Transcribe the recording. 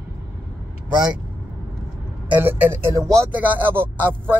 Right? And the one thing I